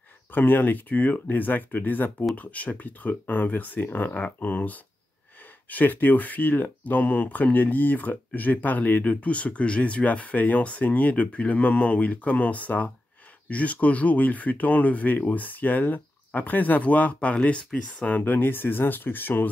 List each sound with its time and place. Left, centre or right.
0.3 s speech: left